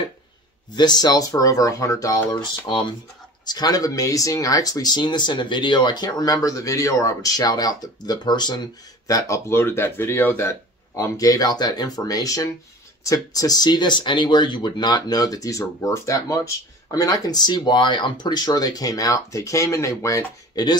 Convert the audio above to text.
This sells for over $100. It's kind of amazing. I actually seen this in a video. I can't remember the video, or I would shout out the person that uploaded that video that gave out that information. To see this anywhere, you would not know that these are worth that much. I mean, I can see why. I'm pretty sure they came out. They came and they went. It is.